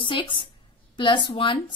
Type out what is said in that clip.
6 plus 1,